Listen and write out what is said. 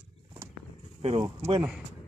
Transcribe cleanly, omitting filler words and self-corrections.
Pero bueno.